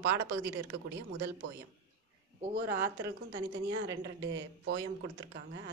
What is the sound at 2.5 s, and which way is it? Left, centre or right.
Speech, right.